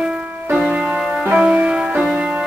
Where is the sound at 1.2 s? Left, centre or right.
Centre.